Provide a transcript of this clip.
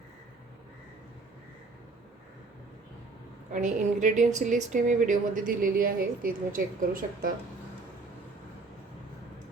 आणि इन्ग्रेडियंट्सची लिस्ट ही मी व्हिडिओमध्ये दिलेली आहे, ती तुम्ही चेक करू शकता.